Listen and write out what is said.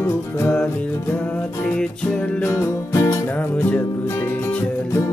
पाल गाते चलो, नाम जपते चलो।